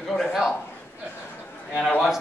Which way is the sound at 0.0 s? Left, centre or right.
Centre.